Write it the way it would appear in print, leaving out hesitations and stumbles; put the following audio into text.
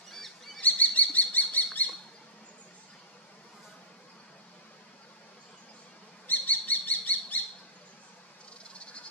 (no speech)